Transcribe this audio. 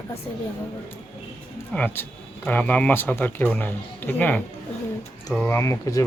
কাছে বিয়ে করবো। আচ্ছা, কারণ আপনার আম্মা ছাড়া তার কেউ নাই, ঠিক না? হুম। তো আম্মুকে যে।